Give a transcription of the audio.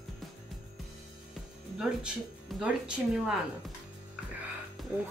Дольче Милано. Ух.